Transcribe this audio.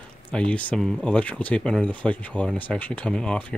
I used some electrical tape under the flight controller and it's actually coming off here.